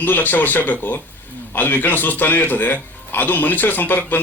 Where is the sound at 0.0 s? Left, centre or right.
Left.